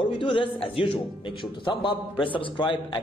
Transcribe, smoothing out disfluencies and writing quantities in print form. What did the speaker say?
Before we do this, as usual, make sure to thumb up, press subscribe,